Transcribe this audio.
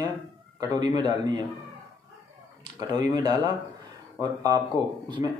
है, कटोरी में डालनी है। कटोरी में डाला और आपको उसमें।